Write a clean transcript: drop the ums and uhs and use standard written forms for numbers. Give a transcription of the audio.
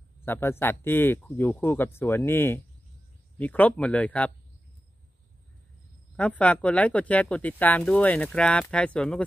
สรรพสัตว์ที่อยู่คู่กับสวนนี่ มีครบหมดเลยครับ ครับฝากกดไลค์กดแชร์กดติดตามด้วยนะครับท้ายสวนมะ